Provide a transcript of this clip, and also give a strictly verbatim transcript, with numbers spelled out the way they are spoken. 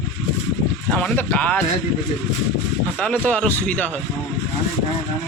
মানে তো কাজ। হ্যাঁ, দিয়ে দেখে দিই। তাহলে তো আরও সুবিধা হয়। হ্যাঁ, ডানে ডানে ডানে।